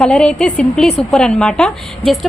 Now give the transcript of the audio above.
Colour అయితే simply super అనమాట. Just.